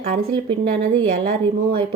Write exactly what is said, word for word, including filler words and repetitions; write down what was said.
అరిసెల పిండి అనేది ఎలా రిమూవ్ అయిపో.